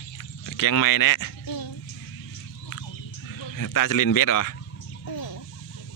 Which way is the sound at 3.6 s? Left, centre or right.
Left.